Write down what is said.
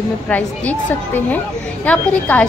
में प्राइस देख सकते हैं। यहाँ पर एक।